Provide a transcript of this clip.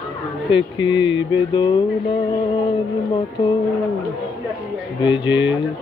কি বেদনার মতো বেজে।